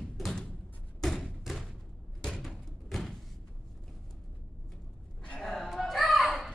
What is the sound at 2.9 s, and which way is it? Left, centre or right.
Door, centre.